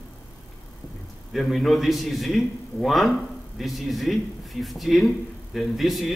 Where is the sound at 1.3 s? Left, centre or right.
Centre.